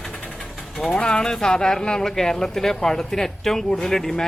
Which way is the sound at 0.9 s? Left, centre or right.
Centre.